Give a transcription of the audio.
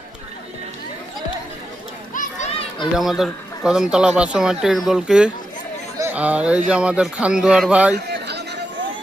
এই যে আমাদের কদমতলা বাসুমাটির গোলকি, আর এই যে আমাদের খানদুয়ার ভাই।